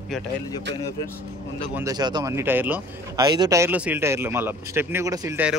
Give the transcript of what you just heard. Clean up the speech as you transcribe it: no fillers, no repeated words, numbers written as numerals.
ఇక టైర్లు చెప్పాను కదా ఫ్రెండ్స్, ముందుకు 100% అన్ని టైర్లు, 5 టైర్లు సీల్ టైర్లు, మళ్ళీ స్టెప్ని కూడా సీల్ టైర్.